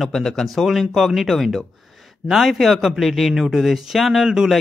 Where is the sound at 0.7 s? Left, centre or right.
Centre.